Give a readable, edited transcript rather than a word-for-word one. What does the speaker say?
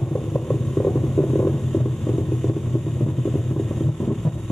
(no speech)